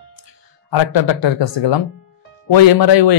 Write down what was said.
আর একটা ডাক্তারের কাছে গেলাম, ওই এমআরআই ওই।